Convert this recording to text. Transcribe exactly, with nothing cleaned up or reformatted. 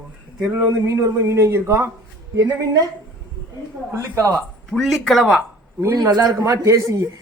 தெருவில் வந்து மீன் வரும்போது மீன் வாங்கியிருக்கோம். என்ன மீன்? புள்ளிக்கலவா. புள்ளிக்கலவா மீன் நல்லா இருக்குமா? டேஸ்ட்.